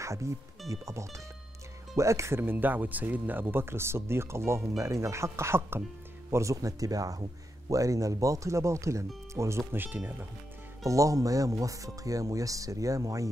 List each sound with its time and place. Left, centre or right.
0.0 s speech: right
9.8 s speech: right
10.8 s speech: right